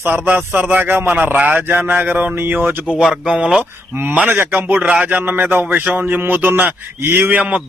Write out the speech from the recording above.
సరదా సరదాగా మన రాజానగరం నియోజకవర్గంలో మన జక్కంపూడి రాజన్న మీద విషం చిమ్ముతున్న ఈవీఎం.